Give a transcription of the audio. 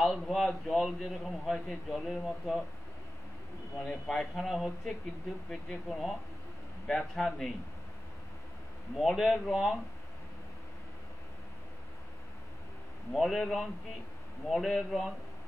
লাল ধোয়া জল যেরকম হয় সেই জলের মতো মানে পায়খানা হচ্ছে, কিন্তু পেটে কোনো ব্যথা নেই। মলের রং কি? মলের রং।